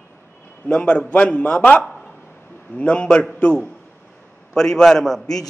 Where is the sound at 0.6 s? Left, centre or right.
Centre.